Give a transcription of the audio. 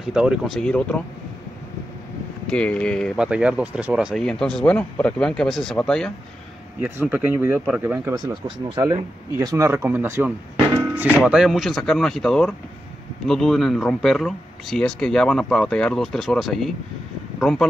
Agitador y conseguir otro que batallar 2-3 horas ahí. Entonces, bueno, para que vean que a veces se batalla. Y este es un pequeño video para que vean que a veces las cosas no salen. Y es una recomendación. Si se batalla mucho en sacar un agitador, no duden en romperlo. Si es que ya van a batallar 2-3 horas allí, rómpalo.